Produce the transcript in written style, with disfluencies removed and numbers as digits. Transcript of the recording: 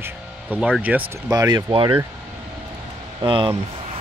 The largest body of water.